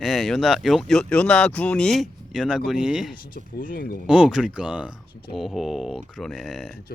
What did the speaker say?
예, 요나구니. 진짜 보조인가 보네. 그러니까. 진짜. 오호, 그러네. 진짜.